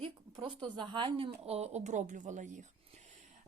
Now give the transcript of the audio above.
Просто загальним оброблювала їх.